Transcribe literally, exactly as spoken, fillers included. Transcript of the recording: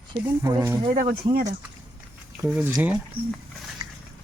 সেদিন পড়েছে। এই দেখো ঝিঙে দেখো। কই গো ঝিঙে?